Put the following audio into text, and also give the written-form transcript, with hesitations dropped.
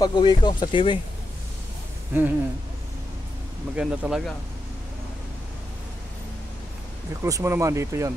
Pag-uwi ko sa TV. Maganda talaga. I-close mo naman dito yan.